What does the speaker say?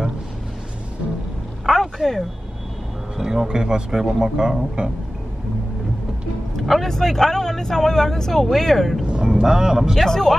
I don't care. So you don't care if I scrape up my car? Okay. I'm just like, I don't understand why you acting so weird. I'm not. I'm just Yes, you